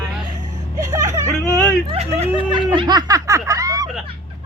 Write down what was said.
Ay!